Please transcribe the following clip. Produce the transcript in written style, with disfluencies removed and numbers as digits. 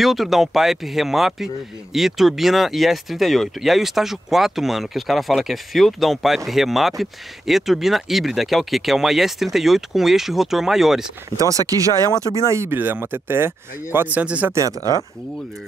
Filtro, downpipe, remap e turbina IS-38. E aí o estágio 4, mano, que os caras falam que é filtro, downpipe, remap e turbina híbrida, que é o quê? Que é uma IS-38 com eixo e rotor maiores. Então essa aqui já é uma turbina híbrida, é uma TTE 470. Hã? Cooler.